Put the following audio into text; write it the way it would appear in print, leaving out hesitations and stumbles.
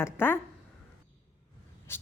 ಅರ್ಥ.